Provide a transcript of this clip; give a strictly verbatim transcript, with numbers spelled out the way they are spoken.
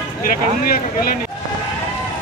మీరు అక్కడ ఉంది, అక్కడికి వెళ్ళండి.